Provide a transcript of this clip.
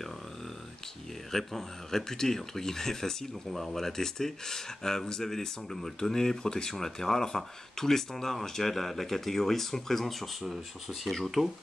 Qui est réputée entre guillemets facile, donc on va la tester. Vous avez des sangles molletonnées, protection latérale, enfin tous les standards, hein, je dirais, de la catégorie sont présents sur ce siège auto.